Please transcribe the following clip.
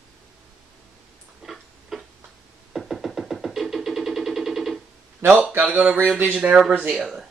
Nope, gotta go to Rio de Janeiro, Brazil.